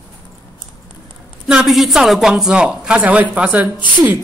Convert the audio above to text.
那必须照了光之后，它才会发生去。